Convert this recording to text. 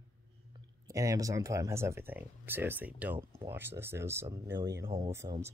And Amazon Prime has everything. Seriously, don't watch this. There's a million horror films.